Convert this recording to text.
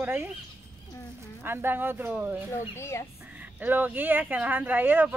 Por ahí andan otros. Los guías. Los guías que nos han traído.